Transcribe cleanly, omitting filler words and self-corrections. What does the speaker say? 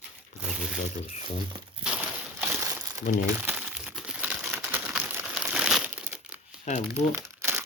Bu da burada dursun. Bu ne? Hə, bu.